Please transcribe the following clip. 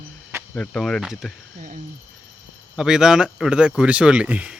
വെട്ടം കൂടെ അടിച്ചിട്ട്. അപ്പോൾ ഇതാണ് ഇവിടുത്തെ കുരിശുപള്ളി.